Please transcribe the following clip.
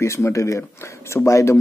material. So by the